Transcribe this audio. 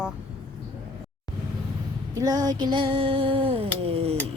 กินเลยกินเลย